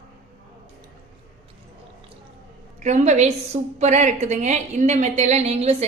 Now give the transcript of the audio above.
ரொம்பவே சூப்பராக இருக்குதுங்க. இந்த மெத்தடில் நீங்களும்.